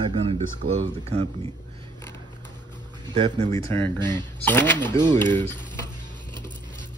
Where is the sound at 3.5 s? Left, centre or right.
Centre.